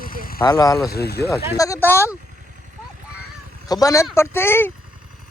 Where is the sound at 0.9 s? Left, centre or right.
Left.